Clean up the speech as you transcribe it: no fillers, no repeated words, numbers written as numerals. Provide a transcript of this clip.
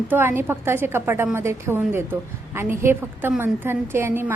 तो आणि फक्त असे कपाटामध्ये ठेवून देतो. आणि हे फक्त मंथनचे आणि.